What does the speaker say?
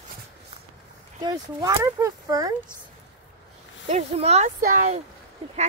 There's waterproof ferns. There's moss that the